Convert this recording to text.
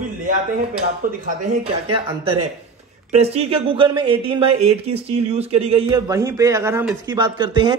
ले आते हैं, फिर आपको दिखाते हैं क्या क्या अंतर है। प्रेस्टीज के कुकर में 18x8 की स्टील यूज करी गई है। वहीं पे अगर हम इसकी बात करते हैं।